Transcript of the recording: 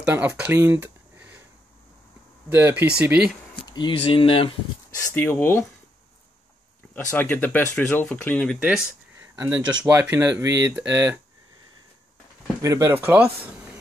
I've cleaned the PCB using steel wool. That's how I get the best result for cleaning with this, and then just wiping it with a bit of cloth.